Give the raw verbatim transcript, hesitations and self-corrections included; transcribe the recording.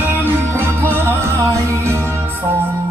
ำพระทัย ส่ง